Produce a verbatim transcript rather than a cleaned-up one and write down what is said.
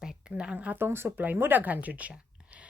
Na ang atong supply mudaghan jud siya.